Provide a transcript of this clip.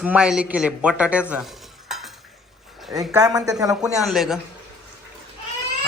Smiley केले बटाट्याचं. काय म्हणतात ह्याला? कोणी आणलंय का?